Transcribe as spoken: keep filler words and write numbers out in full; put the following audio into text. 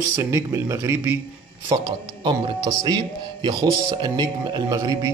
النجم المغربي فقط، أمر التصعيد يخص النجم المغربي.